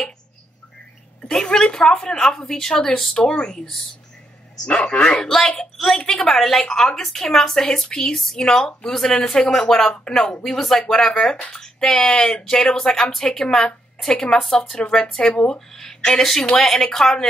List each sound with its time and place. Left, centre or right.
1.4 s speech: centre
4.6 s a woman's voice: centre
10.4 s a woman's voice: centre; by 15.6 s left
15.7 s a woman's voice: centre